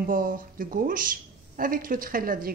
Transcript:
Bord de gauche avec le trait de la